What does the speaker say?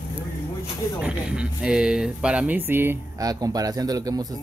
Muy, muy chiquito, ¿o qué? Para mí sí, a comparación de lo que hemos